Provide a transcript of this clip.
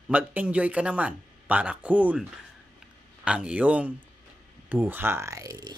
Mag-enjoy ka naman para cool ang iyong buhay.